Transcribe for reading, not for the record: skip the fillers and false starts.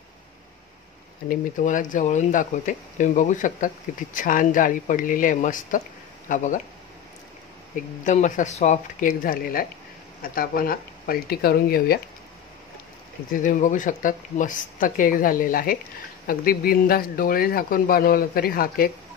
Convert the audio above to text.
आणि मी तुम्हाला जवळून दाखवते, तुम्ही बघू शकता किती छान जाळी पडलेली आहे मस्त. हा बघा, एकदम असा सॉफ्ट केक झालेला आहे. आता आपण हा पलटी करून घेऊया. इथे तुम्ही बघू शकतात मस्त केक झालेला आहे. अगदी बिनधास्त डोळे झाकून बनवला तरी हा केक.